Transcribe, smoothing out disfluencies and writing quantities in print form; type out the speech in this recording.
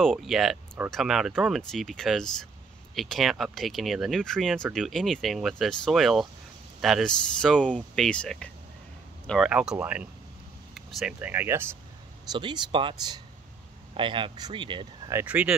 Yet or come out of dormancy because it can't uptake any of the nutrients or do anything with this soil that is so basic or alkaline. Same thing, I guess. So these spots I have treated. I treated